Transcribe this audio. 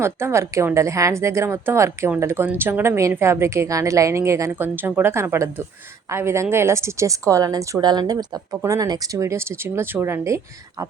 మొత్తం వర్కే ఉండాలి, హ్యాండ్స్ దగ్గర మొత్తం వర్కే ఉండాలి. కొంచెం కూడా మెయిన్ ఫ్యాబ్రికే కానీ లైనింగే కానీ కొంచెం కూడా కనపడద్దు. ఆ విధంగా ఎలా స్టిచ్ చేసుకోవాలనేది చూడాలంటే మీరు తప్పకుండా నా నెక్స్ట్ వీడియో స్టిచ్చింగ్లో చూడండి.